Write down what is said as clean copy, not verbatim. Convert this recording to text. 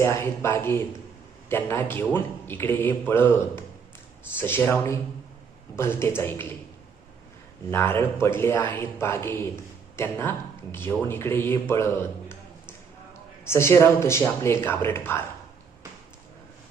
आहेत बागेत, त्यांना घेऊन इकडे ये पळत. ससेरावने भलतेच ऐकले. नारळ पडले आहेत बागेत, त्यांना घेऊन इकडे ये पळत. ससेराव तसे आपले घाबरट फार.